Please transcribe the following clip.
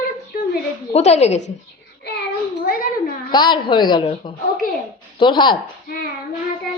তো মেরে দিয়ে। কোথায় লেগেছে? আরে এরকম হয়ে গেল না। কার হয়ে গেল এরকম? ওকে। তোর হাত? হ্যাঁ, আমার হাতে।